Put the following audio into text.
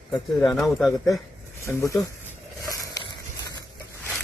ಕಚ್ಚಿದ್ರೆ ಅನಾಹುತ ಆಗುತ್ತೆ ಅಂದ್ಬಿಟ್ಟು.